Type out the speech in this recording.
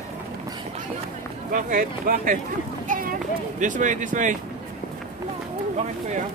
Bakit? Bakit? This way, this way. Bakit, kuya?